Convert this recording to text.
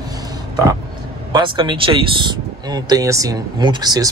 Tá? Basicamente é isso. Não tem assim muito que ser.